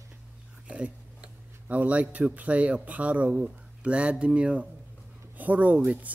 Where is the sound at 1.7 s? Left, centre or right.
Right.